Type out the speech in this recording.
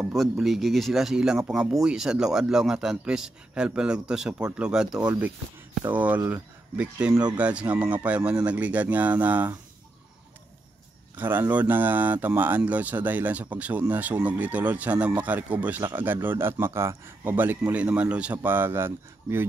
Abroad, buligi gid sila sa ila nga pangabuhi sa adlaw-adlaw nga tanan. Please help me, Lord, to support, Lord God, to all victim, Lord God, nga mga fireman nga nagligad nga nakaraan, Lord, natamaan, Lord, sa dahilan sa nasunog dito, Lord. Sana maka-recover sila kaagad, Lord, at makababalik muli naman, Lord, sa pag